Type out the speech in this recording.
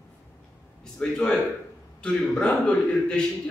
Įsivaizduojat, turim branduolį ir 10.